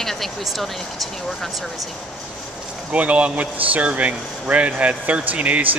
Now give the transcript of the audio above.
I think we still need to continue to work on servicing. Going along with the serving, Red had 13 aces.